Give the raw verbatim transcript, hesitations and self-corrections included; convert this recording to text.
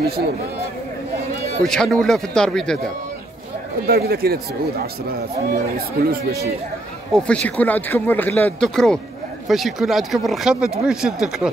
مئتين وأربعين. وشحال ولا في الدار البيضاء دابا؟ الدار البيضاء كاينه تسعود عشرة ثمانية ونص، كلش ماشي. وفاش يكون عندكم الغلا تذكروه، فاش يكون عندكم الرخام ما تبغيوش تذكروه.